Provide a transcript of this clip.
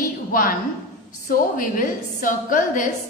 1. So we will circle this.